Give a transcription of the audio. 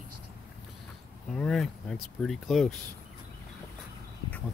Alright, that's pretty close.